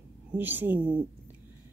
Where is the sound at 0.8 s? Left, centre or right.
Right.